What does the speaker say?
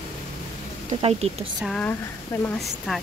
Ito tayo dito sa may mga statue.